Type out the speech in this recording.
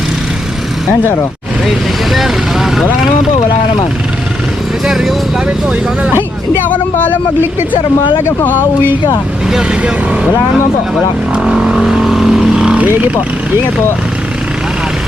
Ayan, sir, oh. Hey, thank you, sir. Wala ka naman po, wala ka naman. Hey, sir, yung gamit mo, ikaw na lang. Ay, hindi ako nang bahala magligpit, sir. Mahalaga makauwi ka. Thank you, thank you. Wala ka naman po, wala. Sige po, ingat po.